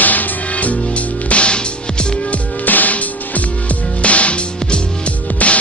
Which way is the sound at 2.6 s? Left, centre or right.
Left.